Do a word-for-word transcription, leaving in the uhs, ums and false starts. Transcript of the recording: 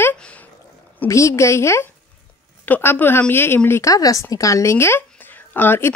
भीग गई है। तो अब हम ये इमली का रस निकाल लेंगे और।